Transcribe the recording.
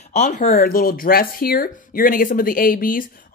On her little dress here, you're going to get some of the ABs.